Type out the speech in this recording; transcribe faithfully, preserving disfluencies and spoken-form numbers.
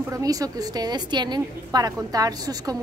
Compromiso que ustedes tienen para contar sus comunidades.